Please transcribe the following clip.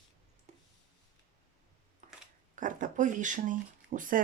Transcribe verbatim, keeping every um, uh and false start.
Карта Повішений. Усе.